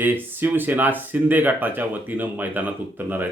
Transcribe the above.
शिवसेना शिंदे गटाच्या वतीनं मैदानात उतरणार आहेत.